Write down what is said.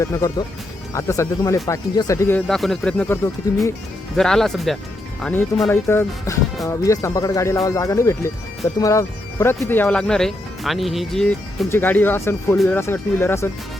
प्रयत्न करतो. आता सध्या तुम्हाला पार्किंग यासाठी दाखवण्याचा प्रयत्न करतो की तुम्ही जर आला सध्या आणि तुम्हाला इथं विजयस्तंभाकडे गाडी लावायला जागा नाही भेटली तर तुम्हाला परत तिथे यावं लागणार आहे. आणि ही जी तुमची गाडी असेल, फोर व्हीलर असेल, टू व्हीलर असेल.